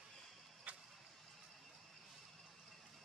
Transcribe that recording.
(no speech)